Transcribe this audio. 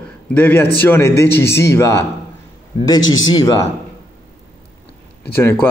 Deviazione decisiva. Decisiva. Attenzione qua.